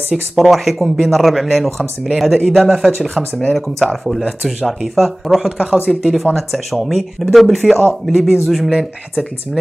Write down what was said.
6 Pro راح يكون بين 4 ملايين و5 ملايين، هذا إذا ما فاتش ال 5 ملايين، راكم تعرفوا التجار كيفاه. نروحوا دوكا خاوتي للتليفونات تاع شاومي، نبداو بالفئه اللي بين 2 ملايين حتى 3 ملايين.